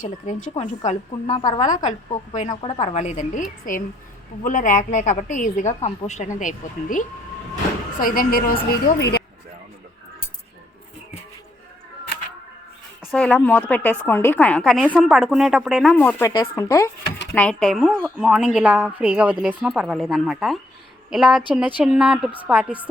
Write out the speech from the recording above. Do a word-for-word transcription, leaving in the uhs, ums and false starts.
చిలకరించి కొంచెం కలుపుకున్నా పర్వాలా, కలుపుకోకపోయినా కూడా పర్వాలేదండి. సేమ్ పువ్వుల రేకలే కాబట్టి ఈజీగా కంపోస్ట్ అనేది అయిపోతుంది. సో ఇదండి రోజు video video so ఇలా మూత పెట్టేసుకోండి. కనీసం పడుకునేటప్పుడైనా మూత పెట్టేసుకుంటే night time, morning ఇలా ఫ్రీగా వదిలేసినా పర్వాలేదు అనమాట. ఇలా చిన్న చిన్న టిప్స్ పాటిస్తూ.